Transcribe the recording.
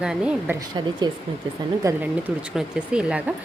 కానీ బ్రష్ అది చేసుకుని వచ్చేసాను. గదులన్నీ తుడుచుకుని వచ్చేసి ఇలాగా.